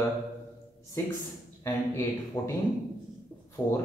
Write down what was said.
6 and 8 14, 4.